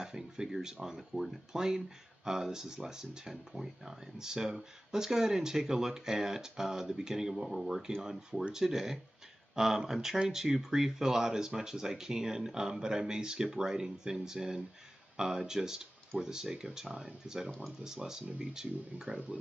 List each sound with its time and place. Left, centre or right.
0.0 s speech: centre
19.1 s speech: right